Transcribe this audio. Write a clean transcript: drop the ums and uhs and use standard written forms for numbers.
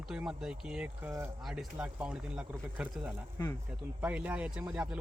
तुम्ही म्हणताय की एक 2.5 लाख 2.75 लाख रुपये खर्च झाला, त्यातून पहिल्या याच्यामध्ये आपल्याला.